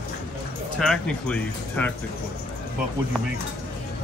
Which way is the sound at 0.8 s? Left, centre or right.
Centre.